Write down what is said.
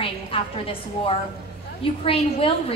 After this war, Ukraine will.